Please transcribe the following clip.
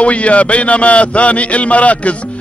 بينما ثاني المراكز.